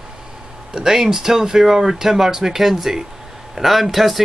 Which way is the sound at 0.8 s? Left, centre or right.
Centre.